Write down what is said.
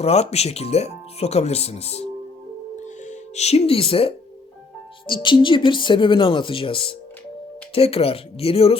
Rahat bir şekilde sokabilirsiniz. Şimdi ise ikinci bir sebebini anlatacağız. Tekrar geliyoruz.